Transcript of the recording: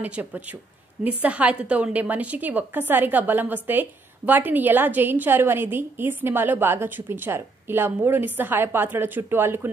అని చెప్పొచ్చు. నిస్సహాయతతో ఉండే మనిషికి ఒక్కసారిగా బలం వస్తే వాటిని ఎలా జయించారు అనేది ఈ సినిమాలో బాగా చూపించారు. ఇలా మూడు నిస్సహాయ పాత్రల చుట్టూ అల్లుకున్న.